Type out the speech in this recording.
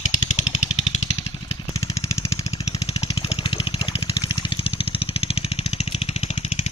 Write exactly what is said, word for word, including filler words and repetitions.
(no speech)